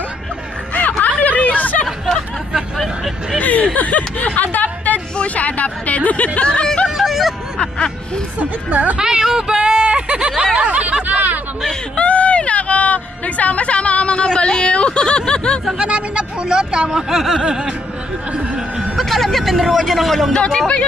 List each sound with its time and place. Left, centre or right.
1.0 s a sound: left
3.3 s speech: left
4.4 s a sound: left
5.1 s speech: left
7.0 s vehicle: centre
8.4 s speech: right
8.9 s a sound: centre
10.7 s snicker: right
12.0 s speech: left
15.8 s speech: right
17.1 s snicker: centre
17.4 s speech: right
18.9 s speech: centre
20.3 s speech: centre